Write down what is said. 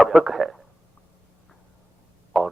ویاپک ہے۔ اور